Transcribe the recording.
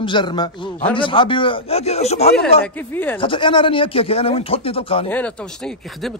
مجرمه، عندي صحابي سبحان الله. كيفي أنا؟ خاطر أنا راني هكاك، أنا وين تحطني تلقاني. أنا تو شنو كي خدمت.